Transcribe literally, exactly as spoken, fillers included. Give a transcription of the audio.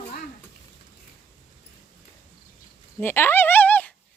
นี่เอ้ยเอ้ยเอ้ย.